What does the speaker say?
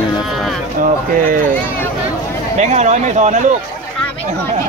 โอเค แบงค์500ไม่ทอนนะลูก ไม่ทอน